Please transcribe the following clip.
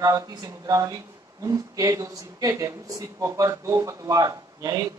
अमरावती से मुद्रा मिली। उनके जो सिक्के थे उस सिक्कों पर दो पतवार यानी।